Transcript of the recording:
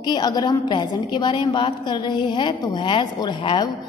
कि अगर हम प्रेजेंट के बारे में बात कर रहे हैं तो हैज और हैव।